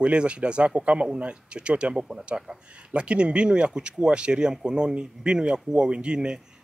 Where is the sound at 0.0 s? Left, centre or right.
Right.